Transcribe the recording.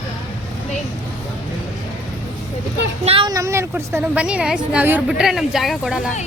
ನಾವು ನಮ್ಮನೇಲಿ ಕೂರಿಸ್ತಾರೆ. ಬನ್ನಿ ನಾವು ಇವ್ರು ಬಿಟ್ರೆ ನಮ್ ಜಾಗ ಕೊಡಲ್ಲ.